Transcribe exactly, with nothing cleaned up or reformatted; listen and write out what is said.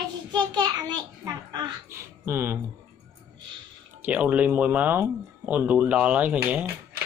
ចេះគេអានេះទាំងអស់ ហឹមជាអូនលេងមួយមកអូនរូនដល់ហើយឃើញទេ?